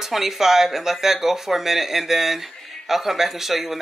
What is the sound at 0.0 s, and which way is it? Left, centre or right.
Speech, centre.